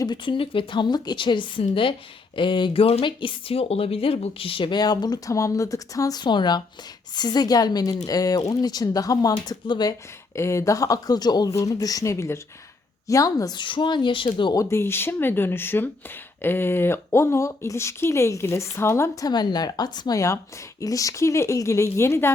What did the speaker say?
Bütünlük ve tamlık içerisinde görmek istiyor olabilir bu kişi veya bunu tamamladıktan sonra size gelmenin onun için daha mantıklı ve daha akılcı olduğunu düşünebilir. Yalnız şu an yaşadığı o değişim ve dönüşüm onu ilişkiyle ilgili sağlam temeller atmaya, ilişkiyle ilgili yeniden